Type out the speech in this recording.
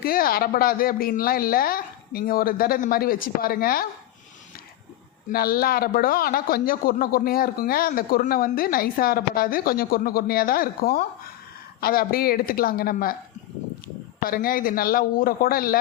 அரைப்படாது அப்படின்லாம் இல்லை. நீங்கள் ஒரு தடவை இந்த மாதிரி வச்சு பாருங்கள், நல்லா அரைப்படும். ஆனால் கொஞ்சம் குருணை குருணையாக இருக்குங்க. அந்த குருணை வந்து நைஸாக அரைப்படாது, கொஞ்சம் குருணை குருணையாக தான் இருக்கும். அதை அப்படியே எடுத்துக்கலாங்க நம்ம. பாருங்கள், இது நல்லா ஊற கூட இல்லை.